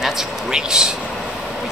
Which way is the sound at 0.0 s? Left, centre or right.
Centre.